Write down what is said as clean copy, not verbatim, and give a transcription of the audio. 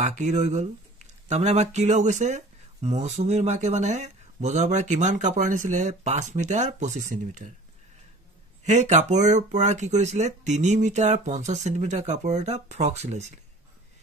বাকী ৰৈ গ'ল। তাৰমানে আমাক কি লোৱা গৈছে? মৌচুমীৰ মাকে মানে বজাৰৰ পৰা কিমান কাপোৰ আনিছিলে? 5 metre 25 centimetre. সেই কাপোৰৰ পৰা কি কৰিছিলে? 3 মিটাৰ 50 চেণ্টিমিটাৰ কাপোৰৰ এটা ফ্ৰক চিলাইছিলে।